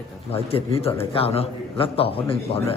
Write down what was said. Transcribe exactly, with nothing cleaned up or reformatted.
ร้อยเจ็ดนี่ต่อร้อยเก้าเนาะแล้วต่อเขาหนึ่งปอนด์ด้วย